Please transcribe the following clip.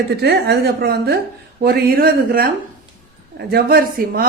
சேர்த்துட்டு அதுக்கப்புறம் வந்து ஒரு 20 கிராம் ஜவ்வரிசி.